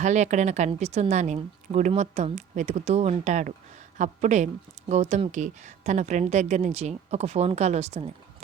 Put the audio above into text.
అహల్య ఎక్కడైనా కనిపిస్తుందా అని గుడి మొత్తం వెతుకుతూ ఉంటాడు. అప్పుడే గౌతమ్కి తన ఫ్రెండ్ దగ్గర నుంచి ఒక ఫోన్ కాల్ వస్తుంది.